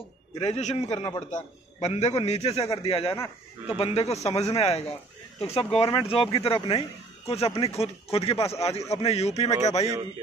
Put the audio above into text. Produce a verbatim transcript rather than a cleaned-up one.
Graduation भी करना पड़ता है। बंदे को नीचे से अगर दिया जाए ना तो बंदे को समझ में आएगा। तो सब गवर्नमेंट जॉब की तरफ नहीं, कुछ अपनी खुद खुद के पास। आज अपने यूपी में क्या भाई।